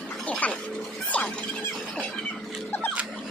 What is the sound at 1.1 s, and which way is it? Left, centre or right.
Squeal, left.